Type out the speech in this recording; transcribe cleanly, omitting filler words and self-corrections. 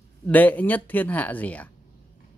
Đệ nhất thiên hạ rẻ.